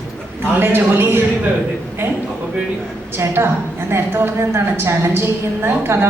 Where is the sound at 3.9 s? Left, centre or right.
Right.